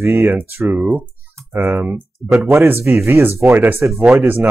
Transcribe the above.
V and true. But what is V? V is void. I said void is not.